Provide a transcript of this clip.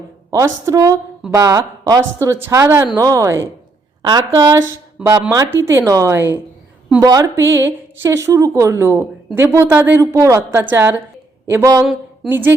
অস্ত্র বা অস্ত্র ছাড়া নয়, আকাশ বা মাটিতে নয়। বর পেয়ে সে শুরু করলো দেবতাদের উপর অত্যাচার এবং নিজে।